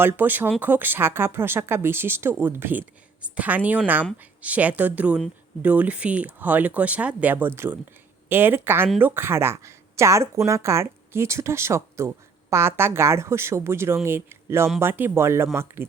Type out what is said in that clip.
অল্প সংখ্যক শাখা প্রশাখা বিশিষ্ট উদ্ভিদ। স্থানীয় নাম শ্বেতদ্রোণ, ডলফি, হলকষা, দেবদ্রোণ। এর কাণ্ড খাড়া, চার কোণাকার, কিছুটা শক্ত। পাতা গাঢ় সবুজ রঙের, লম্বাটে বল্লমাকৃতির।